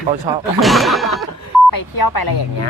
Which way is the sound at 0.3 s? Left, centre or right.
Centre.